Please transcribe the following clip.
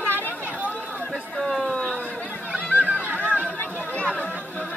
Questo.